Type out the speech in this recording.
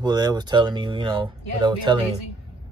That was telling me, you know, what I was telling me.